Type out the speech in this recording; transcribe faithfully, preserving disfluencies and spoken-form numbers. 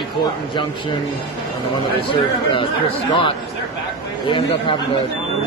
Court injunction and the one that they served uh, Chris Scott, they ended up having to